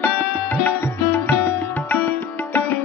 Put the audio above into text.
(no speech)